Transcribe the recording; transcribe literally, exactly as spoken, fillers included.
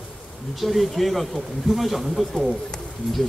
일자리 기회가 또 공평하지 않은 것도 문제죠.